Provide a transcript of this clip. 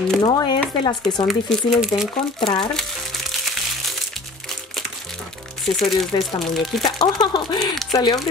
No es de las que son difíciles de encontrar. Accesorios de esta muñequita. ¡Oh! Salió.